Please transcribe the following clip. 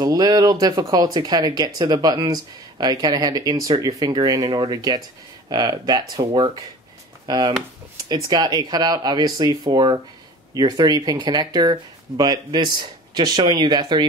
A little difficult to kind of get to the buttons. You kind of had to insert your finger in order to get that to work. It's got a cutout, obviously, for your 30-pin connector, but this, just showing you that 30